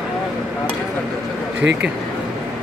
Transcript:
ٹھیک ہے۔